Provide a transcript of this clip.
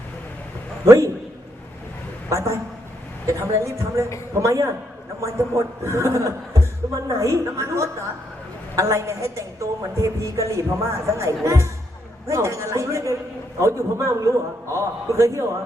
เฮ้ย ไปไปจะทำอะไรรีบทำเลย ทำไมอ่ะ น้ำมันจะหมด น้ำมันไหน น้ำมันรถเหรอ อะไรเนี่ยให้แต่งตัวเหมือนเทพีกะหรี่พม่าซะไงวะให้แต่งอะไร มึงรู้ได้ไงอ๋ออยู่พม่ามึงรู้เหรอ อ๋อ มึงเคยเที่ยวเหรอ